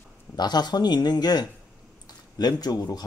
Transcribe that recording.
나사선이 있는 게 램 쪽으로.